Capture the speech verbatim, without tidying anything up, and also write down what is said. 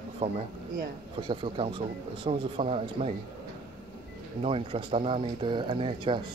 for me, Yeah. for Sheffield Council. As soon as they find out it's me, no interest, and I need a N H S.